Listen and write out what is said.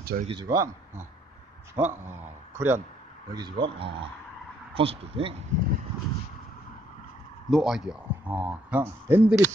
자, 여기 지금, Korean, 여기 지금, council building. No idea. 그냥 endless.